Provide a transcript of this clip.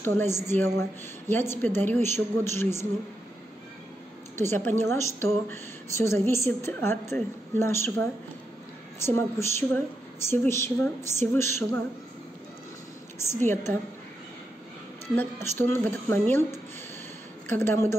Что она сделала. Я тебе дарю еще год жизни. То есть я поняла, что все зависит от нашего всемогущего, Всевышнего света. Что в этот момент, когда мы